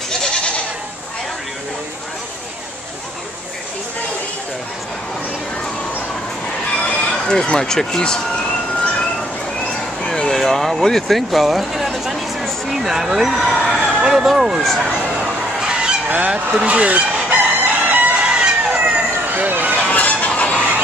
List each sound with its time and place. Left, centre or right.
6.8 s speech: left
10.0 s a sound: centre
12.6 s speech: centre
13.7 s a sound: centre
15.1 s goose: centre
16.5 s speech: right
17.3 s crowing: right
18.2 s chicken: right
18.6 s cat: right
19.9 s fowl: left